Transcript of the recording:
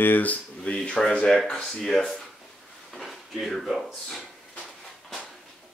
Is the Trizact CF Gator belts.